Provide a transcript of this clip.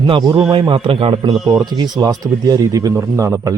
ഇന്ന് അപൂർവമായി മാത്രം കാണപ്പെടുന്ന പോർച്ചുഗീസ് വാസ്തുവിദ്യാ രീതി പിന്തുടർന്നാണ് പള്ളി.